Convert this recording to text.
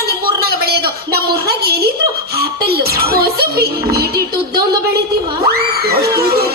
ನಿಮ್ಮೂರ್ನಾಗ ಬೆಳೆಯೋದು. ನಮ್ಮೂರ್ನಾಗ ಏನಿದ್ರು ಆಪಲ್, ಮೋಸಂಬಿ, ಈಟಿಟ್ಟು ಉದ್ದೊಂದು ಬೆಳಿತೀವ. ಅಷ್ಟು.